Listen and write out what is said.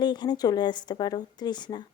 এখানে চলে আসতে পারো, তৃষ্ণা।